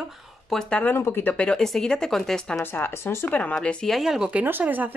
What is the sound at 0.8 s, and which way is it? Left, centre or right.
Speech, left.